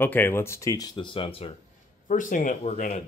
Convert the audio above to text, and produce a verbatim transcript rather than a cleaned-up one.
Okay, let's teach the sensor. First thing that we're gonna